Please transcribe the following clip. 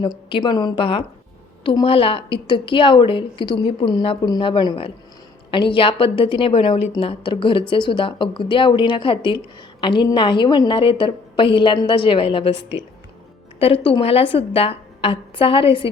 नक्की बनवून पहा. तुम्हाला इतकी आवडेल की तुम्ही पुन्हा पुन्हा बनवाल. आणि या पद्धतीने बनवलीत ना तर घरचेसुद्धा अगदी आवडीनं खातील आणि नाही म्हणणारे तर पहिल्यांदा जेवायला बसतील. तर तुम्हालासुद्धा आजचा हा रेसिपी.